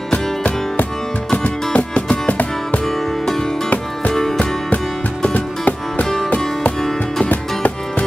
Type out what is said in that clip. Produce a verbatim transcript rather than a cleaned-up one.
(no speech)